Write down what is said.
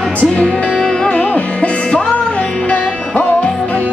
Tear is falling and over.